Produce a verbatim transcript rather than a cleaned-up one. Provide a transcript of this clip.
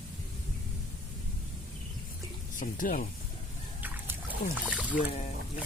Sendal. Oh,